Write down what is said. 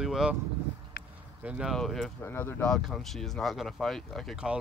Well. And no, if another dog comes, she is not going to fight. I could call